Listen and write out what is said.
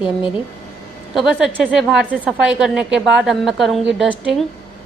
है मेरी। तो बस अच्छे से बाहर से सफाई करने के बाद अब मैं करूँगी डस्टिंग।